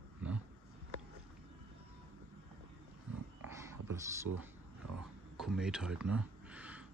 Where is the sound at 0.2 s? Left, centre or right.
Centre.